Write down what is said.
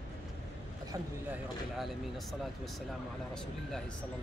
الحمد لله رب العالمين، الصلاة والسلام على رسول الله صلى.